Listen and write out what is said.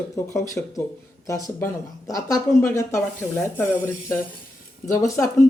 शकतो, खाऊ शकतो. तर असं बनवा. तर आता आपण बघा तवा ठेवला आहे, तव्यावर जवस आपण.